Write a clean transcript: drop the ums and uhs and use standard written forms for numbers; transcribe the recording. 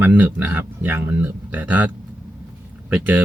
มันหนึบนะครับ ยางมันหนึบ แต่ถ้า ไปเจอ